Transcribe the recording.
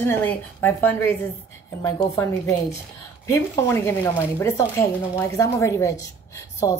My fundraisers and my GoFundMe page, people don't want to give me no money, but it's okay. You know why? Because I'm already rich. So.